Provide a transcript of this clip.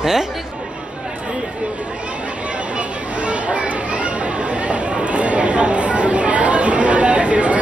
हैं?